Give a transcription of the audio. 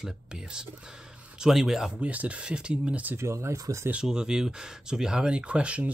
Slip base. So anyway, I've wasted 15 minutes of your life with this overview. So if you have any questions,